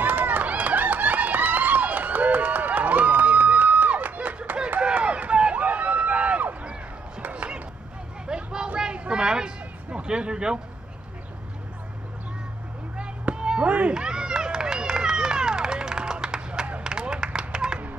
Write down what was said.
Baseball ready, Come, Maddox. Come on, kid. Here we go. 3.